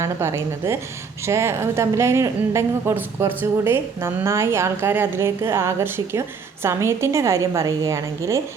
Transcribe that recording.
പറയുന്നത്. പക്ഷേ thumb line ഉണ്ടെങ്കിൽ കുറച്ചുകൂടി നന്നായി ആൾക്കാരെ അതിലേക്ക് ആകർഷിക്കും. സമയത്തിന്റെ കാര്യം പറയുകയാണെങ്കിൽ.